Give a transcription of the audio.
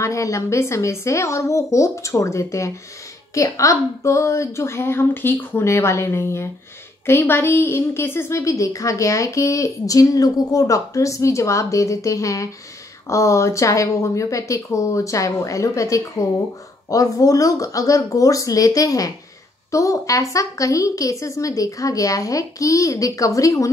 हैं लंबे समय से और वो होप छोड़ देते हैं कि अब जो है हम ठीक होने वाले नहीं हैं। कई बारी इन केसेस में भी देखा गया है कि जिन लोगों को डॉक्टर्स भी जवाब दे देते हैं, और चाहे वो होम्योपैथिक हो चाहे वो एलोपैथिक हो, और वो लोग अगर कोर्स लेते हैं तो ऐसा कई केसेस में देखा गया है कि रिकवरी होनी।